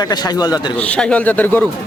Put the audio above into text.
একটা শাহিওয়াল জাতের গরু। শাহিওয়াল জাতের গরু।